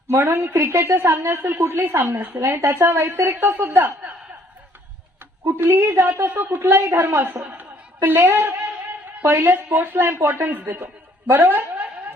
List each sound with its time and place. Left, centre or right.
0.1 s a woman's voice: right
2.4 s speech: right
3.4 s a woman's voice: right
5.5 s a woman's voice: right
6.2 s a woman's voice: right
6.7 s a woman's voice: right
8.6 s a sound: right
9.2 s a woman's voice: right
11.3 s a sound: right